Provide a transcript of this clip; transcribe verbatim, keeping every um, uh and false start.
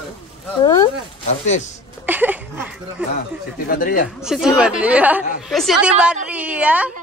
Huh? Artis. Ah, Siti Badriah. Siti Badriah. Siti Badriah.